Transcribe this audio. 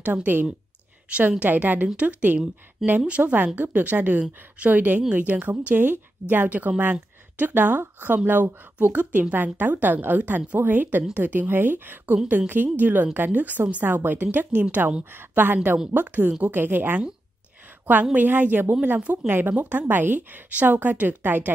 Trong tiệm, Sơn chạy ra đứng trước tiệm, ném số vàng cướp được ra đường, rồi để người dân khống chế, giao cho công an. Trước đó, không lâu, vụ cướp tiệm vàng táo tợn ở thành phố Huế, tỉnh Thừa Thiên Huế cũng từng khiến dư luận cả nước xôn xao bởi tính chất nghiêm trọng và hành động bất thường của kẻ gây án. Khoảng 12 giờ 45 phút ngày 31 tháng 7, sau ca trực tại trại.